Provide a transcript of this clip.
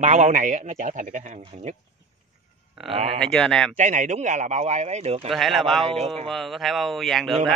Bao bao này nó trở thành cái hàng nhất. Thấy chưa anh em? Trái này đúng ra là bao ai ấy được, có thể là bao, có thể bao vàng được đó.